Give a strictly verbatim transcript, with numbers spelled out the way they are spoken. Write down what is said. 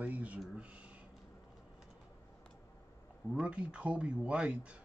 Blazers. Rookie Coby White.